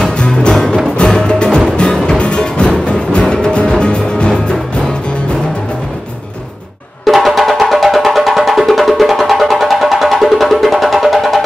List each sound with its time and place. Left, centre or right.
0.2 s music: centre
7.1 s music: centre